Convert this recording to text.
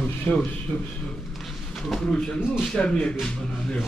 Все, все, все. Покручено. Ну, вся мебель вона не.